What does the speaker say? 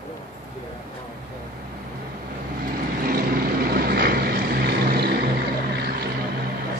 (no speech)